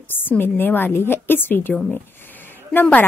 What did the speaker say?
मिलने वाली है इस वीडियो में। नंबर